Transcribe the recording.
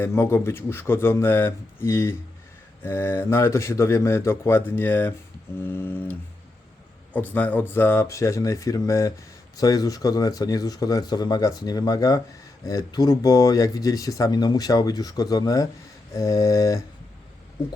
Mogą być uszkodzone i no ale to się dowiemy dokładnie od zaprzyjaźnionej firmy, co jest uszkodzone, co nie jest uszkodzone, co wymaga, co nie wymaga. Turbo, jak widzieliście sami, no musiało być uszkodzone.